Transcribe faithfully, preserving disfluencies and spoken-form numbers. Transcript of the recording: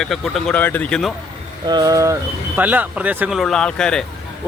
ഒക്കെ കൂട്ടം കൂടമായിട്ട് നിൽക്കുന്നു. ആ, പല പ്രദേശങ്ങളിലുള്ള ആൾക്കാരെ.